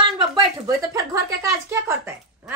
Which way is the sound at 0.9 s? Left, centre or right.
Centre.